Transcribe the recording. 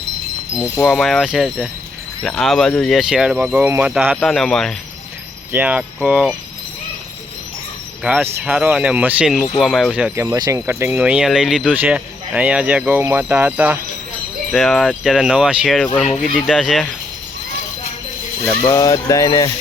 મૂકવામાં આવ્યા છે. અને આ બાજુ જે શેડમાં ગૌ માતા હતા ને અમારે, ત્યાં આખો ઘાસ સારો અને મશીન મૂકવામાં આવ્યું છે કે મશીન કટિંગનું અહીંયા લઈ લીધું છે. અહીંયા જે ગૌ માતા હતા તે અત્યારે નવા શેડ ઉપર મૂકી દીધા છે. એટલે બધાને.